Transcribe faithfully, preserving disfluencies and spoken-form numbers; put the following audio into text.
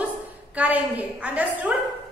करेंगे। अंडरस्टूड?